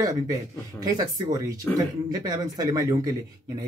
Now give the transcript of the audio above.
Kabi impela. Khayisa kusiko rich. Mhlawumbe ngabe ngisithatha le mali yonke le ngina.